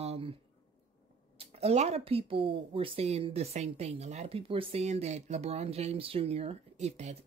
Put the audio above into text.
A lot of people were saying the same thing. A lot of people were saying that LeBron James Jr., if that